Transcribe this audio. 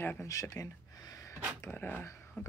Happens shipping. But I'll go.